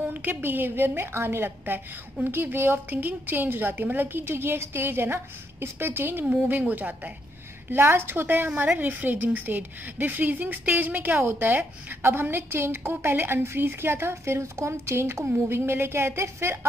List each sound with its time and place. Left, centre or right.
0.0 s a woman's voice: right